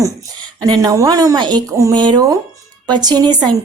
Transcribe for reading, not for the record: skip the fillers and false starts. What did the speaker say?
અને 99માં એક ઉમેરો, પછીની સંખ્યા.